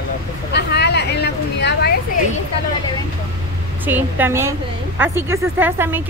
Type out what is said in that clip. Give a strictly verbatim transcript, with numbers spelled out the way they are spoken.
Ajá, la, en la comunidad váyase y ahí está lo del evento. Sí, también. Así que si ustedes también